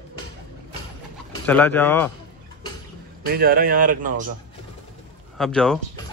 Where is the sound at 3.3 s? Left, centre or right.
Right.